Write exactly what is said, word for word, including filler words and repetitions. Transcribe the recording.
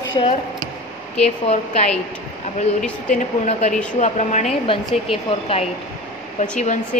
અક્ષર કે four kite. આપણે દોરીશું, તેને પૂર્ણ કરીશું. આ પ્રમાણે બનશે કે ફોર કાઇટ. પછી બનશે.